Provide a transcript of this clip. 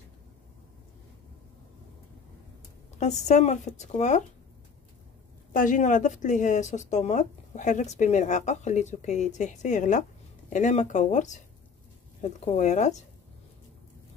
غنستمر في التكوار. الطاجين راه ضفت ليه sauce tomate وحركت بالملعقه، خليته كي حتى يغلى على ما كورت هاد الكويرات.